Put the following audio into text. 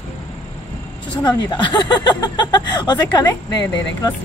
추천합니다. 어색하네? 네네네, 그렇습니다.